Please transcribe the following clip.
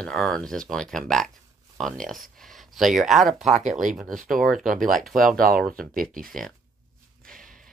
Earns is going to come back on this. So you're out of pocket leaving the store. It's going to be like $12.50.